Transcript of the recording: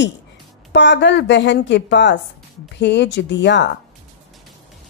पागल बहन के पास भेज दिया।